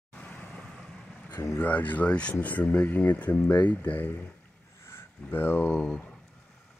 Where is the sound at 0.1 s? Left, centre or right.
Left.